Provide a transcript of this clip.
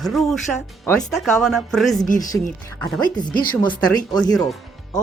Груша. Ось така вона при збільшенні. А давайте збільшимо старий огірок.